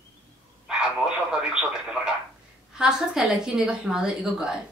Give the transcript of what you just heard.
Maxaad ma WhatsApp-kaad iigu soo dirtay markaa? Haa, khadkaa laakiin iga xumaaday, iga go-ay.